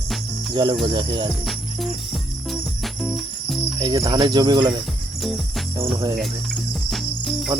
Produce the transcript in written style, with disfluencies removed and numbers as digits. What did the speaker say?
জলে বোঝা হয়ে আছে। এই যে ধানের জমিগুলো কেমন হয়ে গেছে। আমাদের।